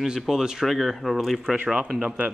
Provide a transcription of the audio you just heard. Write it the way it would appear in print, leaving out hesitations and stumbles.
Soon as you pull this trigger, it'll relieve pressure off and dump that